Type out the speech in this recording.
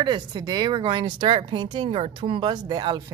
Artists, today we're going to start painting your tumbas de.